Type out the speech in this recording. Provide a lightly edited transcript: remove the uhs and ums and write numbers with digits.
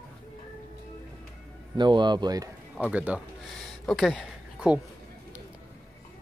No blade. All good though. Okay, cool.